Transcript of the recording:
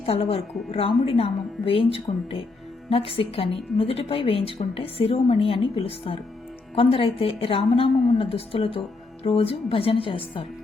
తల వరకు రాముడి నామం వేయించుకుంటే నఖ్ సిక్ అని, నుదుటిపై వేయించుకుంటే శిరోమణి అని పిలుస్తారు. కొందరైతే రామనామం ఉన్న దుస్తులతో రోజు భజన చేస్తారు.